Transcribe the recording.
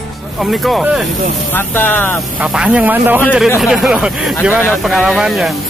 Om Niko. Mantap. Apaan yang mantap, Om, cerita dulu. Gimana pengalamannya?